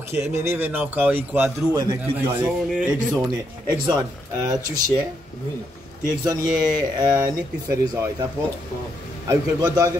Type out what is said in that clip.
Okej, me neve na ka i kuadru edhe ky djali, Egzoni. Egzon, qysh je? Mirë. Ti, Egzon, je nipi Ferizajt, apo? Po. A ju ke go dajve?